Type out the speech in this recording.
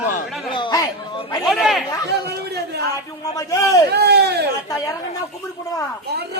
ஏய், ஏய், வர முடியாது. அடி உங்க அம்மா, டேய். அத்தா இறங்குனா குமுறி போடுவான். வர்ற.